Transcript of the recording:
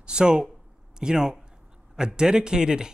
So, you know, a dedicated